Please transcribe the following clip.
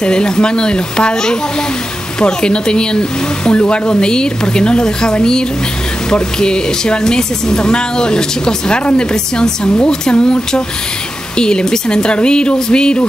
De las manos de los padres, porque no tenían un lugar donde ir, porque no los dejaban ir, porque llevan meses internados, los chicos agarran depresión, se angustian mucho y le empiezan a entrar virus, virus.